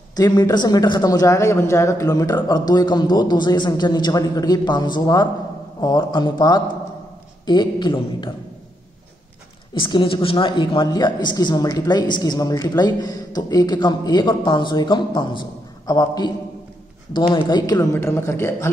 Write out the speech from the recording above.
तो ये मीटर से मीटर खत्म हो जाएगा, ये बन जाएगा किलोमीटर, और 2 एकम 2, 2 से ये संख्या नीचे वाली कट गई 500 बार, और अनुपात 1 किलोमीटर। इसके नीचे कुछ ना एक मान लिया, इसकी इसमें मल्टीप्लाई, इसकी इसमें मल्टीप्लाई, तो 1 एकम 1 और 500 एकम 500। अब आपकी दोनों इकाई किलोमीटर में करके हल।